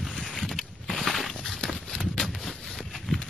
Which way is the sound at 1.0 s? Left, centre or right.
Centre.